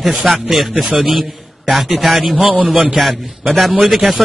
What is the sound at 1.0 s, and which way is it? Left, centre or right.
Speech, centre.